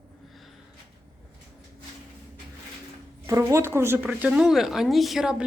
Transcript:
Проводку вже протягнули, а ніхера, блядь.